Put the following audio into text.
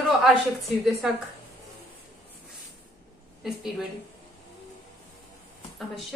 რომ არ შეგცივდეს აქ. ეს პირველი. ამას.